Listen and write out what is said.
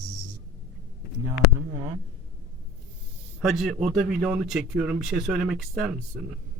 Yardım o. Hacı, oda vlogunu çekiyorum. Bir şey söylemek ister misin?